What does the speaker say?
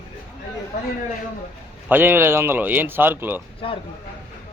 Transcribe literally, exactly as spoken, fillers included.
పదిహేను వేల ఐదు వందలు. పదిహేను వేల ఐదు వందలు. ఏంటి సార్కులు? చారుకులు.